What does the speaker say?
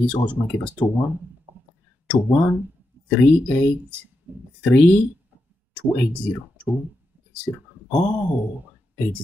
Is also going to give us 2 1 2 1 3 8 3 2 8 0 2 8 0. Oh, 8.